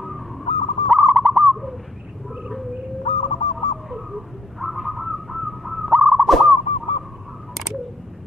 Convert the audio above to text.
(no speech)